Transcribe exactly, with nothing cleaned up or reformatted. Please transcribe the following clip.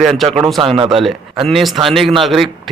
यांच्याकडून सांगण्यात आले आणि स्थानिक नागरिक.